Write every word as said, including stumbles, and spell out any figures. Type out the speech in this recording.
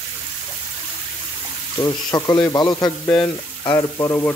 তো সকলে ভালো থাকবেন, আর পরবর্তী।